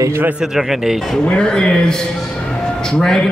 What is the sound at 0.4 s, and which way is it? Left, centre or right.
Speech, centre.